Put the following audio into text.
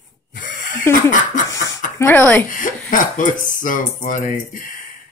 Really? That was so funny.